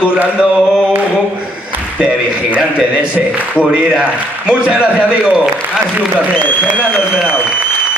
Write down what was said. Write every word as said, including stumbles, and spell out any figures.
Currando de vigilante de seguridad. Muchas gracias, amigo. Ha sido un placer. Fernando Esperao.